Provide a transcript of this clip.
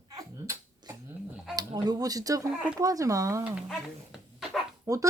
응? 어, 여보 진짜 뽀뽀하지 마. 어디다.